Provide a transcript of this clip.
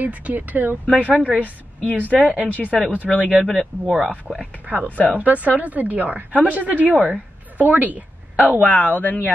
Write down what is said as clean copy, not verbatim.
It's cute too. My friend Grace used it and she said it was really good, but it wore off quick. Probably. So, but so does the Dior. How much is the Dior? 40. Oh wow, then yeah.